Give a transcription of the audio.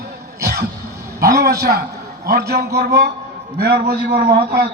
ভালোবাসা অর্জন করব। মেয়র মজিবর মহোদয়।